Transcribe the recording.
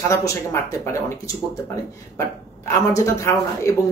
সাদা পোশাকে মারতে পারে, অনেক কিছু করতে পারে। বাট আমার যেটা ধারণা এবং